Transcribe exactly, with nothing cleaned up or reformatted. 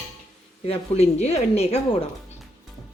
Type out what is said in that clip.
இதை புளிஞ்சு எண்ணெய்க்க போடணும்.